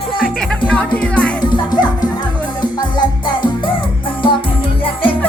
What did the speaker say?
เก็บเขาทีไร มันบอกอยากได้